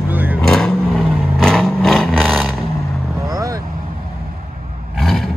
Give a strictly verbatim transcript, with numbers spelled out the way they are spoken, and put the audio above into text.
Really good. All right.